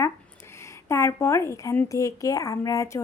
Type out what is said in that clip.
তারপর এখান থেকে আমরা।